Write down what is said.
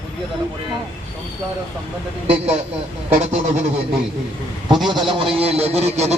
പുതിയ തലമുറയെ സംസ്കാര സമ്പന്നതയിലേക്ക് കടത്തുന്നതിന് വേണ്ടി, പുതിയ തലമുറയെ ലഹരിക്കെതിരെ.